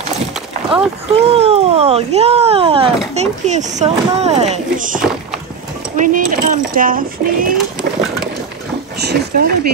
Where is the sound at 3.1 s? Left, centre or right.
Right.